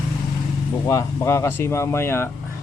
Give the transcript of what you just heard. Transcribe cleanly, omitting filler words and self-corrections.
Baka kasi mamaya.